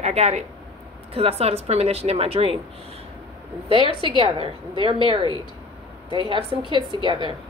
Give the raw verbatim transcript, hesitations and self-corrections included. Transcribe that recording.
I got it, because I saw this premonition in my dream. They're together. They're married. They have some kids together.